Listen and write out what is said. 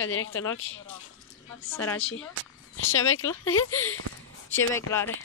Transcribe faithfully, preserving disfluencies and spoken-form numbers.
Direct în ochi. Săracii. Șebeclă. Ce beclă are.